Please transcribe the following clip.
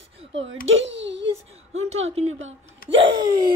or these. I'm talking about these.